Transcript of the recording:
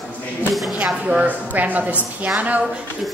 You can have your grandmother's piano. You